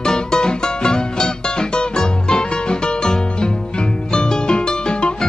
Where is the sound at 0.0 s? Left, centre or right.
Left.